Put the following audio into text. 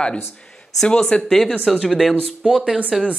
Se você teve os seus dividendos potencializados,